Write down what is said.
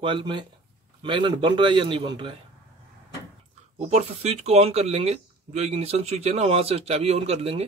Coil में magnet बन रहा है या नहीं बन रहा है। ऊपर से स्विच को ऑन कर लेंगे, जो इग्निशन स्विच है ना, वहां से चाबी ऑन कर लेंगे।